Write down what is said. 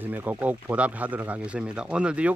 꼭 보답하도록 하겠습니다. 오늘도.